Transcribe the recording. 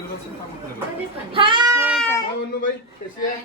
हाय. बाई, कशी आहे?